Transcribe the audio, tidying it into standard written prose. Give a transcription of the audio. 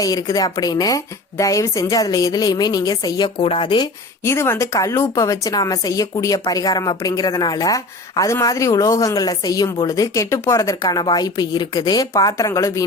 இருக்குது அப்படின்னு தயவு செஞ்சு அதுல எதுலையுமே நீங்க செய்யக்கூடாது. இது வந்து கல்லுப்பை வச்சு நாம செய்யக்கூடிய பரிகாரம் அப்படிங்கிறதுனால அது மாதிரி உலோகங்கள்ல செய்யும் பொழுது கெட்டு போறதற்கான வாய்ப்பு இருக்குது. பாத்திரங்களும்.